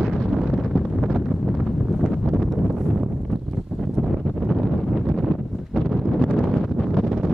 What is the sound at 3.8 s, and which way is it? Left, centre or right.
Wind noise, centre.